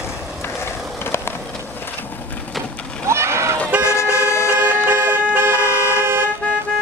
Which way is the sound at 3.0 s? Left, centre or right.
Right.